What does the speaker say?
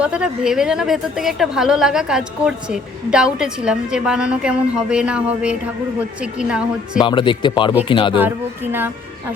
কথাটা ভেবে যেন ভেতর থেকে একটা ভালো লাগা কাজ করছে। ডাউটে ছিলাম যে বানানো কেমন হবে না হবে, ঠাকুর হচ্ছে কি না হচ্ছে, বা আমরা দেখতে পারবো কি না আদৌ, পারবো কি না। আর